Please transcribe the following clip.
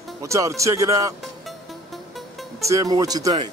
Want y'all to check it out and tell me what you think.